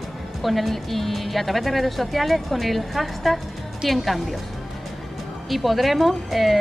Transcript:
Y a través de redes sociales con el hashtag 100 cambios. Y podremos